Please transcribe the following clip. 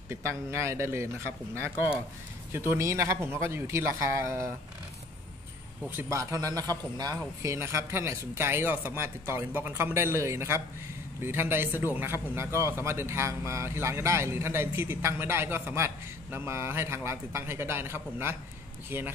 ติดตั้งง่ายได้เลยนะครับผมนะก็จุดตัวนี้นะครับผมก็จะอยู่ที่ราคา 60 บาทเท่านั้นนะครับผมนะโอเคนะครับท่านไหนสนใจก็สามารถติดต่อ inbox กันเข้ามาได้เลยนะครับ หรือท่านใดสะดวกนะครับผมนะก็สามารถเดินทางมาที่ร้านก็ได้ หรือท่านใดที่ติดตั้งไม่ได้ก็สามารถนำมาให้ทางร้านติดตั้งให้ก็ได้นะครับผมนะโอเคนะ